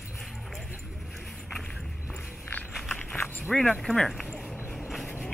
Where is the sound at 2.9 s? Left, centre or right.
Left.